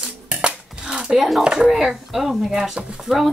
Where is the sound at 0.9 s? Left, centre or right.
Centre.